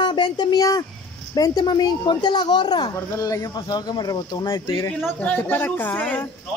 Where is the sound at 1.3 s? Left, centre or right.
Left.